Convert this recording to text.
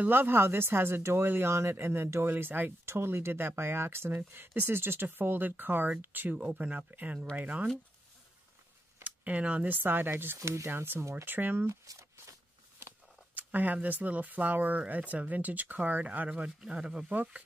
I love how this has a doily on it and then doilies. I totally did that by accident. This is just a folded card to open up and write on. And on this side, I just glued down some more trim. I have this little flower. It's a vintage card out of a book.